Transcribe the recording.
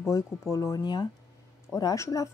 Război cu Polonia, orașul a